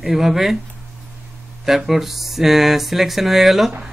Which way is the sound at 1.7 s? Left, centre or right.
Centre.